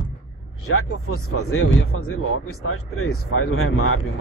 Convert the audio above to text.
Já que eu fosse fazer, eu ia fazer logo o estágio 3. Faz o remap.